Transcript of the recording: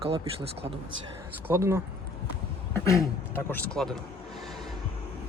Кала пішли складуватися. Складено. Також складено.